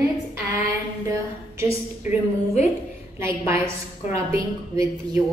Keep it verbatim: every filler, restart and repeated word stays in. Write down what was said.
And uh, just remove it like by scrubbing with your